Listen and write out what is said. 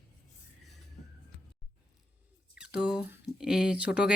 তো এই ছোটো।